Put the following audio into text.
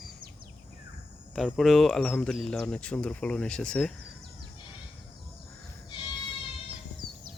তারপরেও আলহামদুলিল্লাহ অনেক সুন্দর ফলন এসেছে।